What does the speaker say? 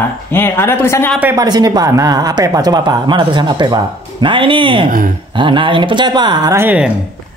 Ini ada tulisannya AP Pak di sini Pak. Nah, AP Pak, coba Pak. Mana tulisan AP Pak? Nah ini. Nah, ini pencet Pak, arahin.